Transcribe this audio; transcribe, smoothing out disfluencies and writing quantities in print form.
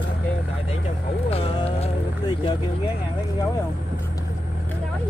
Kêu đại tiện cho ngủ đi chờ kêu ghé ngang lấy cái gối không? Cái gối.